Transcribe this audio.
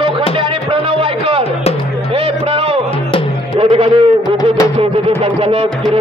लोखंडे आणि प्रणव वायकर. हे प्रणव. या ठिकाणी गोकुळ संस्थेचे संचालक किरण.